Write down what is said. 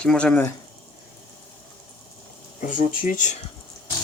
Możemy wrzucić.